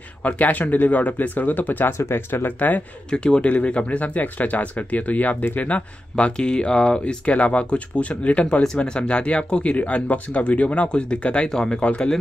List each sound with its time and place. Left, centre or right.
0.2 s speech: left
1.9 s speech: left
3.1 s speech: left
8.8 s speech: left
11.4 s speech: centre
11.8 s speech: left